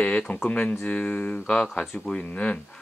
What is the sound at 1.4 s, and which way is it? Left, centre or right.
Speech, centre.